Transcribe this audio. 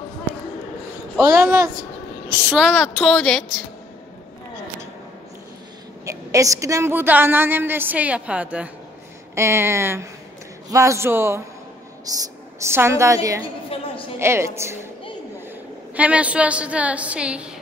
Oralar, şuralar tuvalet. Eskiden burada anneannem de şey yapardı. Vazo, sandalye. Gibi falan şeyler Evet. Hemen şurası da şey.